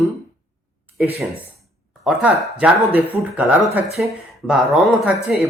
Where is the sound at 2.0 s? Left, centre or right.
Centre.